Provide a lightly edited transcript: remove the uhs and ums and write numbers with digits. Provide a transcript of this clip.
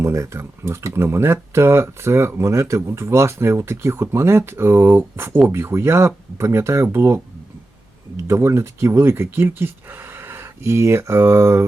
Монета. Наступна монета — це монети, от, власне, от таких от монет в обігу, я пам'ятаю, було доволі таки велика кількість. І